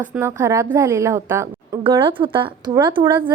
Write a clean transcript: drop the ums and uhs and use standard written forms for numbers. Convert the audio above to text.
खराब झालेला होता, गळत होता थोडा थोडा.